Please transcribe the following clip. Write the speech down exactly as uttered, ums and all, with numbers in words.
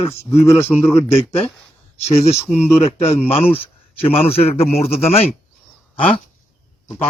দুই বেলা সুন্দর করে দেখতে, সে যে সুন্দর একটা মানুষ, সে মানুষের একটা মর্যাদা নাই? হ্যাঁ।